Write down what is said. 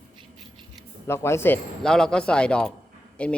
ล็อกไว้เสร็จแล้วเราก็ใส่ดอก